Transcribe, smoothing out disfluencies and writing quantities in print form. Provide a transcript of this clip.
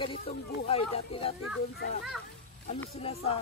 Ganitong buhay, dati-dati doon sa, ano sila sa